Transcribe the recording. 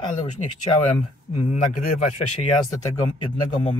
Ale już nie chciałem nagrywać w czasie jazdy tego jednego momentu.